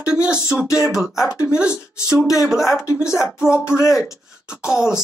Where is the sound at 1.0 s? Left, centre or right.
Left.